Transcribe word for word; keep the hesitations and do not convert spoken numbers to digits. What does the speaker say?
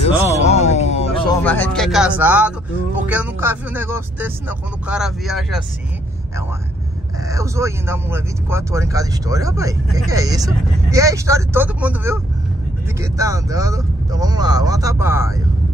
Só, só, a gente que é casado, porque eu nunca vi um negócio desse não. Quando o cara viaja assim, é uma... É o zoinho da mulher vinte e quatro horas em cada história, rapaz. O que, que é isso? E é a história de todo mundo, viu? De quem tá andando. Então vamos lá, vamos ao trabalho.